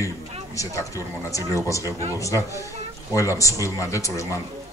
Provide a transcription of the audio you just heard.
ისეთ აქტიურ მონაწილეობას ღებულობს და ყველა მსხვილმა და წვრილმან.